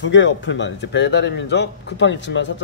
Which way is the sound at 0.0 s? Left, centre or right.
Left.